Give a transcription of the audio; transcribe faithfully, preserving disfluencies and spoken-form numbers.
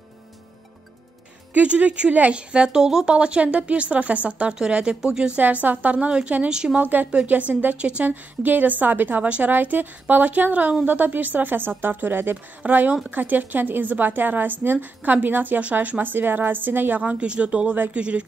Güclü külək və dolu Balakəndə bir sıra fəsadlar törədib. Bu gün səhər saatlarından ölkənin şimal-qərb bölgəsində keçən qeyri-sabit hava şəraiti Balakən rayonunda da bir sıra fəsadlar törədib. Rayon Katex kənd inzibati ərazisinin kombinat yaşayış masivi ərazisinə yağan güclü dolu və güclü